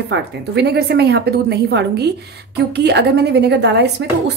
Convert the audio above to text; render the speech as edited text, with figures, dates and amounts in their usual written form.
फाड़ते हैं। तो विनेगर से मैं यहाँ पे दूध नहीं फाड़ूंगी, क्योंकि अगर मैंने विनेगर डाला इसमें तो उस